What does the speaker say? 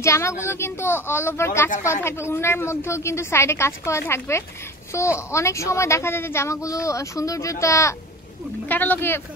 জামাগুলো কিন্তু all over কাজ করা থাকবে, উন্নার মধ্যেও কিন্তু সাইডে কাজ করা থাকবে। সো অনেক সময় দেখা যায় যে জামাগুলো সৌন্দর্যতা ক্যাটালগে।